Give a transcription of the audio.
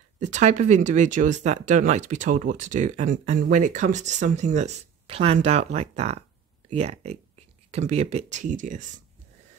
The type of individuals that don't like to be told what to do. And when it comes to something that's planned out like that, yeah, it can be a bit tedious.